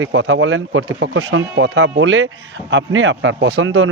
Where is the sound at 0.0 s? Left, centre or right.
Right.